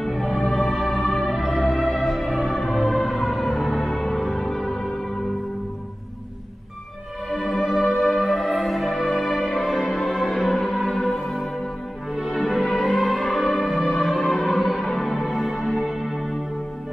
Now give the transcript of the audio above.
(no speech)